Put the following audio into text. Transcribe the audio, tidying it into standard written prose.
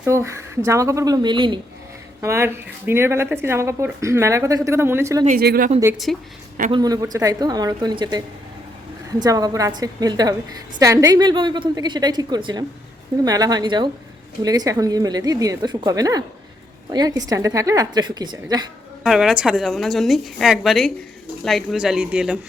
তো জামা কাপড়গুলো মেলিনি। আমার দিনের বেলাতে আজকে জামা কাপড় মেলার কথা সত্যি কথা মনে ছিল না, এই যেগুলো এখন দেখছি এখন মনে পড়ছে। তাই তো আমারও তো নিচেতে জামা কাপড় আছে, মেলতে হবে। স্ট্যান্ডেই মেলবো আমি প্রথম থেকে, সেটাই ঠিক করেছিলাম, কিন্তু মেলা হয়নি। যাও ভুলে গেছি, এখন গিয়ে মেলে দিই। দিনে তো শুকাবে না, ওই আর কি, স্ট্যান্ডে থাকলে রাত্রে শুকিয়ে যাবে। যা বারবার ছাদে যাবো না জন্যই একবারেই লাইটগুলো জ্বালিয়ে দিয়ে এলাম।